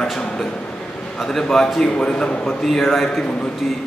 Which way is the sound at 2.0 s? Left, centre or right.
Left.